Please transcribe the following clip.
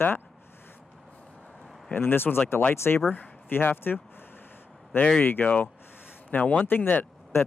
That. And then this one's like the lightsaber, if you have to. There you go. Now, one thing that